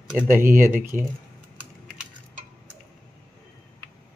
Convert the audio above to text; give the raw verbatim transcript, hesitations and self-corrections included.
ये दही है देखिए।